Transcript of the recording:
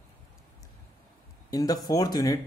In the fourth unit,